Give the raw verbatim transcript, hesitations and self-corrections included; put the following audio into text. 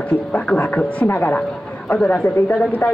ワクワクしながら踊らせていただきたい。